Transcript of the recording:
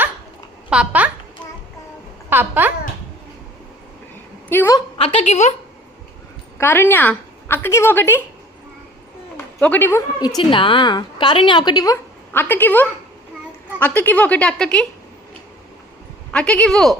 పాప పాప ఇవ్వు, అక్కకి ఇవ్వు. కారుణ్య, అక్కకి ఇవ్వు ఒకటి. ఒకటి ఇవ్వు. ఇచ్చిందా? కారుణ్య, ఒకటి ఇవ్వు. అక్కకి ఇవ్వు, అక్కకి ఇవ్వు ఒకటి. అక్కకి, అక్కకి ఇవ్వు.